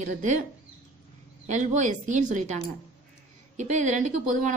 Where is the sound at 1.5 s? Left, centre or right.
Right.